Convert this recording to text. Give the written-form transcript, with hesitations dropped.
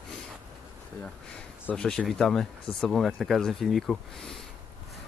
To ja. Zawsze się witamy ze sobą jak na każdym filmiku.